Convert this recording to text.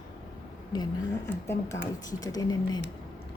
เดี๋ยวนะอ่านแต้มกาวอีกทีจะได้แน่นๆ